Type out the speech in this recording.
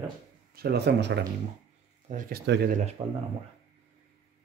Se lo hacemos ahora mismo. Es que esto de que de la espalda no mola.